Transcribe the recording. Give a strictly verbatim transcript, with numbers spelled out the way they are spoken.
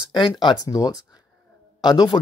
End at north, and don't forget.